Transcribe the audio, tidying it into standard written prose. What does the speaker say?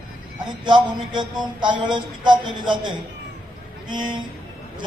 आणि त्या भूमिकेतून काही वेळेस टीका केली जाते की.